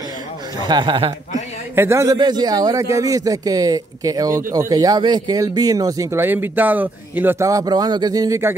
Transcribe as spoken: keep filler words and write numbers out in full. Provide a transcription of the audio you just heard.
Entonces, ves, si ahora que viste que, que o, o que ya ves que él vino sin que lo haya invitado y lo estabas probando, ¿qué significa?